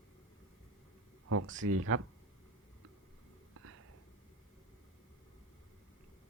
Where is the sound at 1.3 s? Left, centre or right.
Right.